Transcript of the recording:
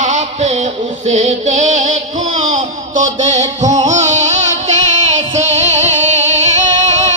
पे उसे देखूं तो देखूं कैसे।